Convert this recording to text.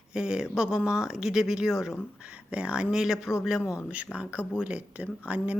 Babama gidebiliyorum veya anneyle problem olmuş, ben kabul ettim. Anneme